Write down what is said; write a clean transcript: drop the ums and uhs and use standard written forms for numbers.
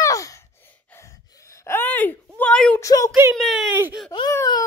Hey, why are you choking me?